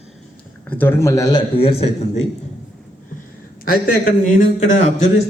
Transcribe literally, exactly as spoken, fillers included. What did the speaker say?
ఇంతవరకు మళ్ళీ వెళ్ళా, టూ ఇయర్స్ అవుతుంది. అయితే ఇక్కడ నేను ఇక్కడ అబ్జర్వ్.